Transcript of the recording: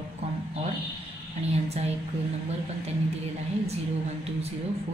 .com or आणि यांचा एक नंबर पण त्यांनी दिलेला आहे, 01204.